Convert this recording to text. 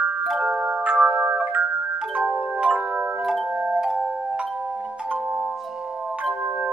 (no speech)